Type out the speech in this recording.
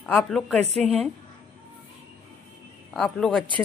आप लोग कैसे हैं? आप लोग अच्छे।